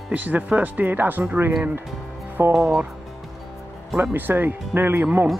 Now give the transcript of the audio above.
This is the first day it hasn't rained for, let me say, nearly a month.